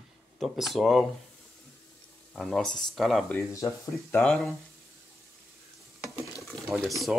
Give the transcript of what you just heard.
Então, pessoal, as nossas calabresas já fritaram. Olha só.